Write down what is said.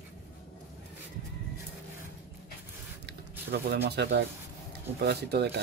Solo podemos hacer un pedacito de